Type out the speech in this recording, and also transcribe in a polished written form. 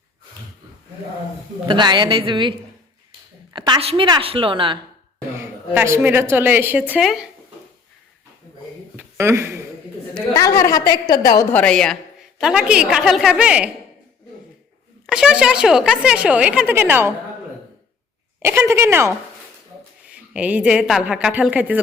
তো রায়ান এই জমি তাসমির আসলো না, তাসমিরও চলে এসেছে। তালহার হাতে একটা দাও ধরাইয়া। তালহা কি কাঁঠাল খাবে? আসো আসো আসো, কাছে আসো, এখান থেকে নাও, এখান থেকে নাও। এই যে তালহা কাঁঠাল খাইতেছে।